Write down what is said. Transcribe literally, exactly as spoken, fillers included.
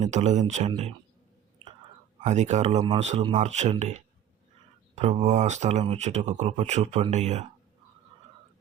తొలగించండి. అధికారుల మనసులు మార్చండి ప్రభువా. స్థలం ఇచ్చుటకు కృప చూపండి అయ్యా.